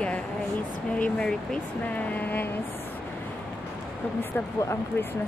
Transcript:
Guys, Merry Merry Christmas! Kumusta po ang Christmas?